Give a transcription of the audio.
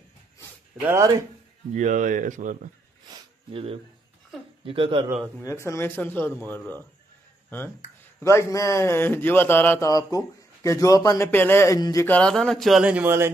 इधर आ रहे जी, आ गए यशवर्धन। ये देखो ये क्या कर रहा तू, एक्शन में एक्शन साथ मार रहा है। गाइस मैं ये बता रहा था आपको कि जो अपन ने पहले ये करा था ना चैलेंज वालेंज।